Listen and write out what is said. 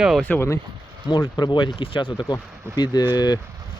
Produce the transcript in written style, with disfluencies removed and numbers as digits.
Ось вони можуть перебувати якийсь час отако під.